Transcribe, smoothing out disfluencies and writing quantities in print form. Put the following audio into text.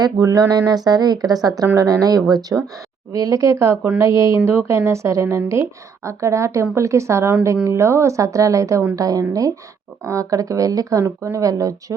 గుళ్ళోనైనా సరే ఇక్కడ సత్రంలోనైనా ఇవ్వచ్చు. వీళ్ళకే కాకుండా ఏ హిందువుకైనా సరేనండి, అక్కడ టెంపుల్కి సరౌండింగ్లో సత్రాలు అయితే ఉంటాయండి. అక్కడికి వెళ్ళి కనుక్కొని వెళ్ళొచ్చు.